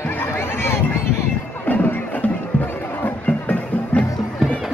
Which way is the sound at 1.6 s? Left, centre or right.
Left.